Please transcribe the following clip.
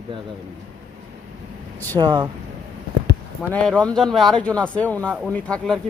দেওয়া যাবে না। আচ্ছা, মানে রমজান ভাই আরেকজন আছে, উনি থাকলে আর কি।